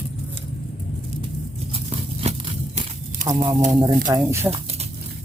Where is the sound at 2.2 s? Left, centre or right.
Right.